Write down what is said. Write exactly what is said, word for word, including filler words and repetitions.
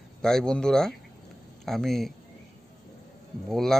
তাই বন্ধুরা, আমি বললাম।